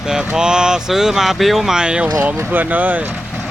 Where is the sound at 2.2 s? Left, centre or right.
Right.